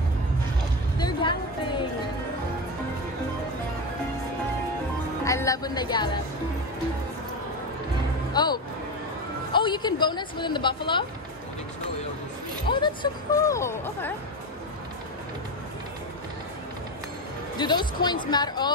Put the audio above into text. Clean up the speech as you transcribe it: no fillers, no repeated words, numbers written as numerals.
They're galloping. I love when they gallop. Oh. Oh, you can bonus within the buffalo? I think so, yeah. Oh, that's so cool. Okay. Do those coins matter? Oh.